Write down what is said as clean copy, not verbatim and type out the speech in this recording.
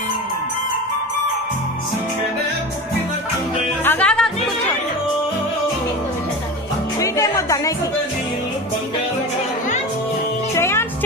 Sweet ఏమొద్దు అన్నయ్యకి. శ్రేయాన్స్.